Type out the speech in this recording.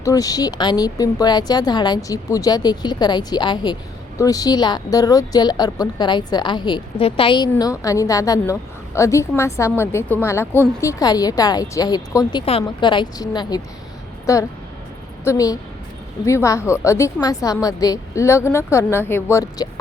तुळशी आणि पिंपळाच्या झाडांची पूजा देखील करायची आहे. तुळशीला दररोज जल अर्पण करायचं आहे. तर ताईंनो आणि दादांनो, अधिक मासामध्ये तुम्हाला कोणती कार्य टाळायची आहेत, कोणती कामं करायची नाहीत, तर तुम्ही विवाह अधिक मासामध्ये लग्न करणं हे वर्ज्य.